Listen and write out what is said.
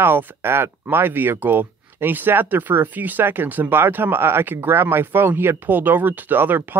At my vehicle. And he sat there for a few seconds, and by the time I could grab my phone, he had pulled over to the other pump.